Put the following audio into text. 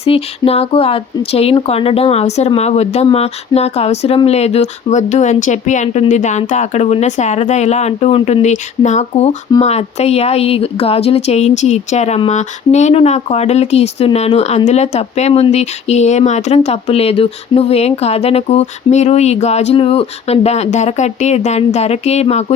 నాకు ఆ చైన్ కొనడం అవసరమా? వద్దమ్మా, నాకు అవసరం లేదు, వద్దు అని చెప్పి అంటుంది. దాంతో అక్కడ ఉన్న శారద ఇలా అంటూ ఉంటుంది, నాకు మా అత్తయ్య ఈ గాజులు చేయించి ఇచ్చారమ్మా, నేను నా కోడలికి ఇస్తున్నాను, అందులో తప్పేముంది? ఏ మాత్రం తప్పు లేదు, నువ్వేం కాదనకు. మీరు ఈ గాజులు ధర కట్టి దాని ధరకి మాకు.